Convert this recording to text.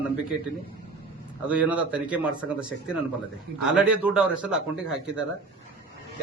ನಂಬಿಕೆ ಇಟ್ಟಿನಿ. ಅದು ಏನದ ತನಿಖೆ ಮಾಡ್ಸಕ್ಕಂಥ ಶಕ್ತಿ ನನ್ನ ಬಲ್ಲದೆ. ಆಲ್ರೆಡಿ ದುಡ್ಡು ಅವ್ರ ಹೆಸರು ಅಕೌಂಟಿಗೆ ಹಾಕಿದಾರ.